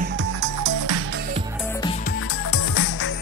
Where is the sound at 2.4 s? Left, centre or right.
Left.